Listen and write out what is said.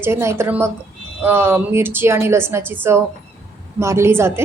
नाहीतर मग मिरची आणि लसणाची चव मारली जाते.